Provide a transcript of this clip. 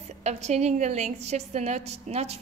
Of changing the length shifts the notch.